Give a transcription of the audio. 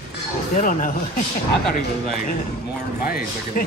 We still don't know. I thought he was like more my age, like in his